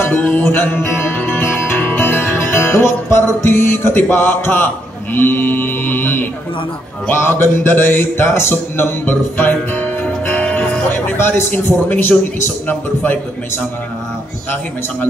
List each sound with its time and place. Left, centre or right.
0.0 s music: left
5.1 s a man's voice: left